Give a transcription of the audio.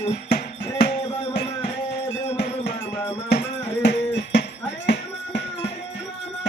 हरे बाळूमामा हरे देव मामा मामा मामा हरे. हरे मामा हरे मामा.